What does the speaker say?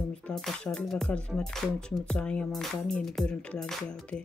Başarılı ve karizmatik oyuncumuz Can Yaman'dan yeni görüntüler geldi.